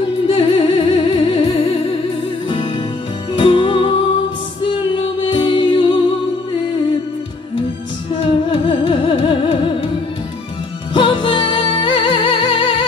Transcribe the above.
몹쓸 놈의 내 팔자.